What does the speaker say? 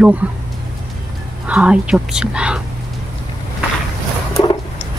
Hayop sila.